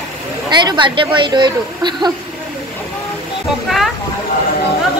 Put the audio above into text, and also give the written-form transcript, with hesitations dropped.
এইটো বাৰ্থডে বয়, এইটো। ককা।